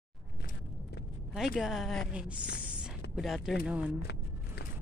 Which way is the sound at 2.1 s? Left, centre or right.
Centre.